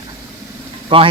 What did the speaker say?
ก็ให้